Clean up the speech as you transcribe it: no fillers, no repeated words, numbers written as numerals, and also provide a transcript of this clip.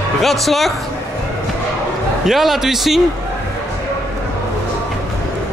Ratslag. Ja, laten we eens zien.